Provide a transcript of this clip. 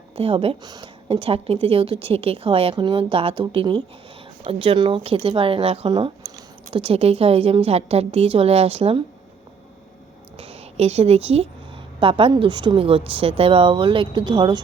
হবে। ছাঁকনিতে যেহেতু ছেঁকে খাওয়াই, এখনই ওর দাঁত উঠেনি, ওর জন্য খেতে পারে না এখনও, তো ছেঁকেই খাওয়াই। এই যে আমি ঝাড় ঠাড় দিয়ে চলে আসলাম। এসে দেখি পাপান দুষ্টুমি করছে, তাই বাবা বললো একটু ধরো।